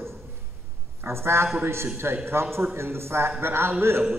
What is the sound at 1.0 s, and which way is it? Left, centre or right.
A man's voice, right.